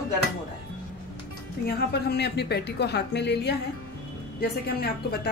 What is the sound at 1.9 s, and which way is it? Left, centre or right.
A woman's voice, left.